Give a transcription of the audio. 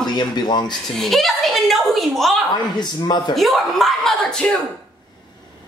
Liam belongs to me. He doesn't even know who you are! I'm his mother. You are my mother too!